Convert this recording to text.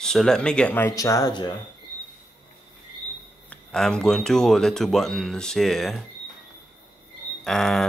So let me get my charger. I'm going to hold the two buttons here and